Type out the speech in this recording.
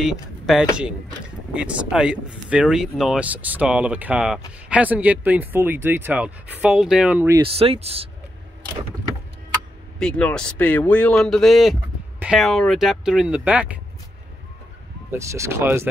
Badging. It's a very nice style of a car. Hasn't yet been fully detailed. Fold down rear seats. Big nice spare wheel under there. Power adapter in the back. Let's just close that.